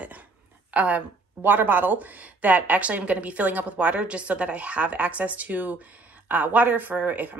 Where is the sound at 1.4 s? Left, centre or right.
Right.